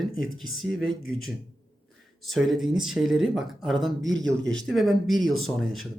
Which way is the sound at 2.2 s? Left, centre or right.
Centre.